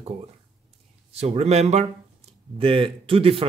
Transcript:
Code. So remember the two different